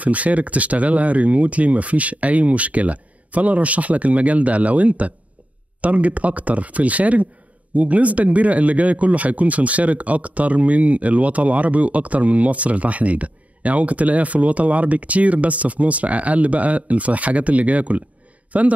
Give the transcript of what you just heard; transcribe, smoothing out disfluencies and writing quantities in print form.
في الخارج تشتغلها remotely، مفيش اي مشكلة. فأنا ارشح لك المجال ده لو انت target أكتر في الخارج، وبنسبة كبيرة اللي جاي كله هيكون في الخارج أكتر من الوطن العربي وأكتر من مصر تحديدا. يعني ممكن تلاقيها في الوطن العربي كتير، بس في مصر أقل بقى الحاجات اللي جاية كلها. فانت.